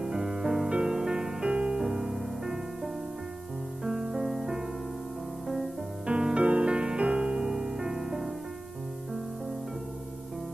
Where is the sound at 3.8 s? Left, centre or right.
Centre.